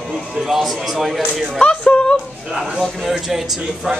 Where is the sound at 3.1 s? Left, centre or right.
Centre.